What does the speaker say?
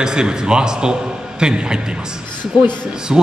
生物ワースト10に入っています。すごいっすね。すご